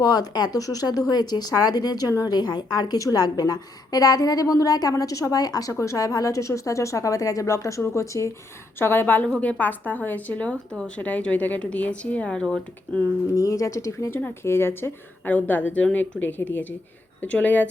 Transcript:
পদ এত সুস্বাদু হয়েছে, সারাদিনের জন্য রেহাই, আর কিছু লাগবে না। রাধে রাধে বন্ধুরা, কেমন আছো সবাই? আশা করি সবাই ভালো আছো, সুস্থ আছো। সকাল থেকে আজ ব্লগটা শুরু করছি। সকালে বালুভোগে পাস্তা হয়েছিল, তো সেটাই জয়িতাকে একটু দিয়েছি, আর ও নিয়ে যাচ্ছে টিফিনের জন্য আর খেয়ে যাচ্ছে, আর ওর দাদার জন্য একটু রেখে দিয়েছি, তো চলে যাচ্ছে।